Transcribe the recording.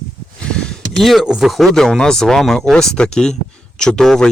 І виходить у нас з вами ось такий чудовий.